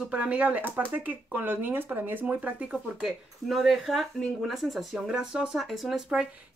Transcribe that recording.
Súper amigable. Aparte que con los niños para mí es muy práctico porque no deja ninguna sensación grasosa. Es un spray.